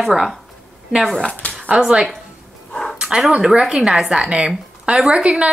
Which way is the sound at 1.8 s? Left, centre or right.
Centre.